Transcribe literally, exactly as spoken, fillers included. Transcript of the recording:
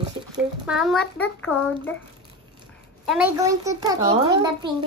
Mom, what the code? Am I going to touch it Oh. with the finger?